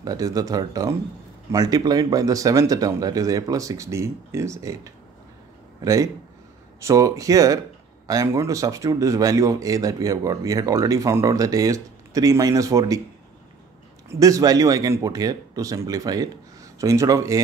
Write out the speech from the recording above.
that is the third term, multiplied by the seventh term, that is a plus 6d, is 8, right? So here I am going to substitute this value of a that we have got. We had already found out that a is 3 minus 4d. This value I can put here to simplify it. So instead of a